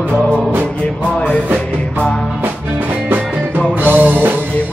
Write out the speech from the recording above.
路葉開彌漫，吐露葉。